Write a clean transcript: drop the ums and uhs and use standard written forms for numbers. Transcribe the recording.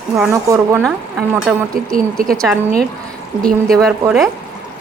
ঘন করব না। আমি মোটামুটি 3 থেকে 4 মিনিট ডিম দেওয়ার পরে।